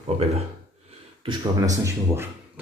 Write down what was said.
Bax belə. Duş kabinəsinə kimi var.